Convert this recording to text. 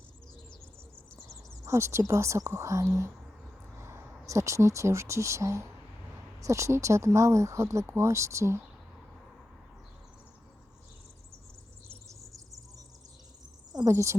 Chodźcie boso, kochani. Zacznijcie już dzisiaj. Zacznijcie od małych odległości. A będziecie